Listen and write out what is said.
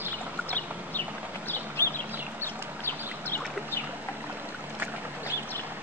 (no speech)